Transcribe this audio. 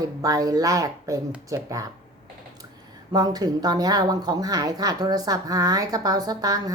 ใบแรกเป็นเจ็ดดาบ มองถึงตอนนี้ระวังของหายค่ะ โทรศัพท์หายกระเป๋าสตางค์